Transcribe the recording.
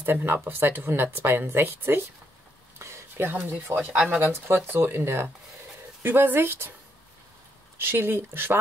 Stampin' Up auf Seite 162. Wir haben sie für euch einmal ganz kurz so in der Übersicht. Chili Schwarz.